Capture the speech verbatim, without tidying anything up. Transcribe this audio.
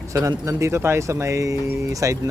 So nan- nandito tayo sa may side.